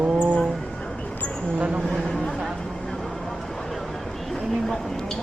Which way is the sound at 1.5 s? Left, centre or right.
Right.